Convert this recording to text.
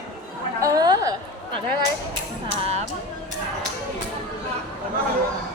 เออ อ่ะได้อะไร 3